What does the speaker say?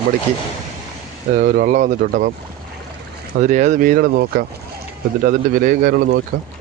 നമ്മടിക്ക് ഒരു വള്ളം വന്നിട്ടുണ്ട്. അപ്പം അതിൽ ഏത് മീനാണ് നോക്കാം, എന്നിട്ട് അതിന്റെ വിലയും കാര്യങ്ങളും നോക്കാം.